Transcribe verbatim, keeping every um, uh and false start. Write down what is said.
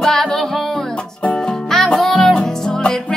By the horns. I'm gonna wrestle it.